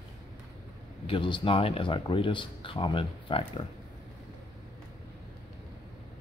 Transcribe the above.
Gives us 9 as our greatest common factor.